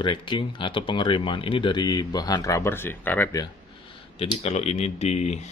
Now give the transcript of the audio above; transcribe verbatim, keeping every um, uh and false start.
Braking atau pengereman ini dari bahan rubber sih, karet ya. Jadi kalau ini di